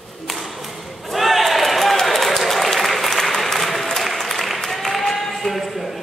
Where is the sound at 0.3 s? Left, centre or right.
Centre.